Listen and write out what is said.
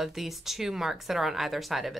Of these two marks that are on either side of it.